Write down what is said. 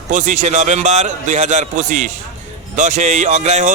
25শে November 2025, 10ই Agrahayan.